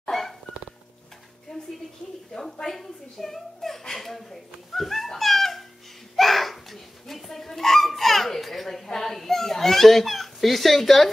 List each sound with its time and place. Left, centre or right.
0.0 s dog: centre
1.5 s music: centre
2.6 s a sound: centre